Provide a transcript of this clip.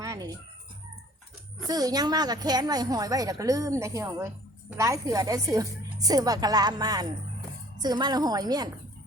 มานี่ ซื้อหยังมาก็แขวนไว้ห้อยไว้แล้วก็ลืมได้พี่น้องเอ้ย หลายเทื่อได้ซื้อบักขลามมาอั่น ซื้อมาแล้วห้อยเมี้ยน